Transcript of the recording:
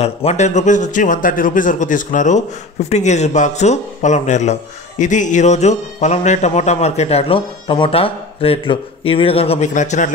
110 rupees నుంచి 130 rupees వరకు తీసుకున్నారు 15 kg box పలమనేరులో. ఇది ఈరోజు పలమనేరు టమోటా మార్కెట్ యార్డ్లో టమోటా రేట్లు. ఈ వీడియో కనుక మీకు నచ్చినట్లయితే.